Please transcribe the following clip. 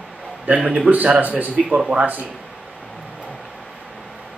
Dan menyebut secara spesifik korporasi.